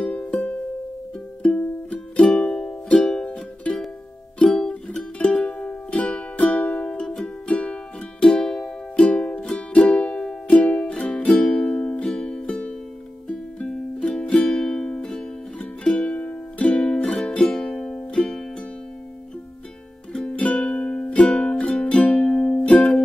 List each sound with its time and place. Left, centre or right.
0.1 s music: left
1.6 s music: left
4.6 s music: centre
9.1 s music: left
10.5 s music: left
16.6 s music: centre
20.2 s music: left